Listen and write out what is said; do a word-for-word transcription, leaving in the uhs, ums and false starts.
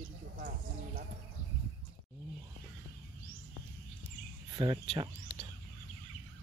First shot.